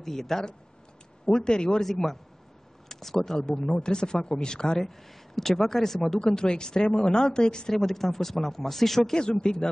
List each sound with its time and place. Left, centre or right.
0.0 s speech: centre
1.8 s speech: centre
3.3 s speech: centre
4.7 s speech: centre
7.7 s speech: centre
9.1 s speech: centre